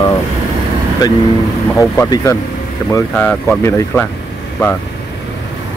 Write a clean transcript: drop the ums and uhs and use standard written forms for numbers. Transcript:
ទិញម្ហូបគាត់តិចសិនចាំមើលថាគាត់មានអីខ្លះបាទ។